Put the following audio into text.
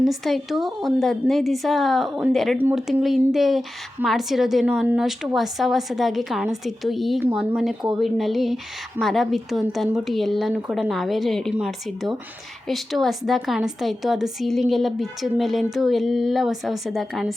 ಅನ್ನಿಸ್ತಾಯಿತ್ತು. ಒಂದು 15 ದಿವಸ, ಒಂದು 2-3 ತಿಂಗಳು ಹಿಂದೆ ಮಾಡಿಸಿರೋದೇನೋ ಅನ್ನೋಷ್ಟು ಹೊಸ ಹೊಸದಾಗಿ ಕಾಣಿಸ್ತಿತ್ತು. ಈಗ ಮೊನ್ನೆ ಮೊನ್ನೆ ಕೋವಿಡ್ನಲ್ಲಿ ಮರ ಬಿತ್ತು ಅಂತ ಅಂದ್ಬಿಟ್ಟು ಎಲ್ಲನೂ ಕೂಡ ನಾವೇ ರೆಡಿ ಮಾಡಿಸಿದ್ದು. ಎಷ್ಟು ಹೊಸ್ದಾಗಿ ಕಾಣಿಸ್ತಾಯಿತ್ತು ಅದು. ಸೀಲಿಂಗೆಲ್ಲ ಬಿಚ್ಚಿದ ಮೇಲೆ ಅಂತೂ ಎಲ್ಲ ಹೊಸ ಹೊಸದಾಗಿ ಕಾಣಿಸ್ತಾ.